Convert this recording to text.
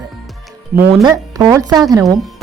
3. പ്രോത്സാഹനവും.